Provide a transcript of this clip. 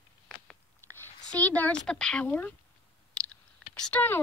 See, there's the power. External.